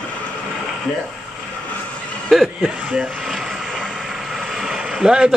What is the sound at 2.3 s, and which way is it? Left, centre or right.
Speech, centre.